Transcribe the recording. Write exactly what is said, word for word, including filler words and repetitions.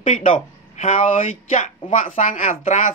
ពីរដូស ហើយចាក់វ៉ាក់សាំងអាស្ត្រា